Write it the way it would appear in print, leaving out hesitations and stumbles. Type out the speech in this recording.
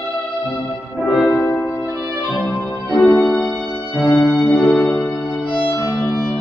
(no speech)